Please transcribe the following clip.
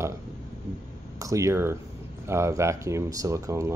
clear vacuum silicone.